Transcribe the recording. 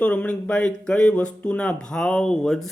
તો રમણીકભાઈ, કઈ વસ્તુના ભાવ વધશે?